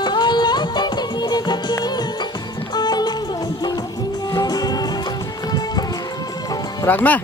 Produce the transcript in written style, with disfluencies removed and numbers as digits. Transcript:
ᱨᱟᱜ ᱢᱮ᱾